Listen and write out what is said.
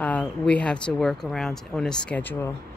We have to work around Ona's schedule.